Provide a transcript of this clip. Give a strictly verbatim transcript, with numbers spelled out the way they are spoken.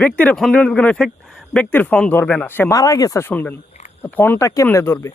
ব্যক্তির ফোন দিবেন, কোনো ব্যক্তির ফোন ধরবে না, সে মারা গেছে শুনবেন, ফোনটা কেমনে ধরবে?